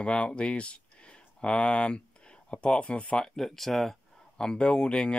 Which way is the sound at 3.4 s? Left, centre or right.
Centre.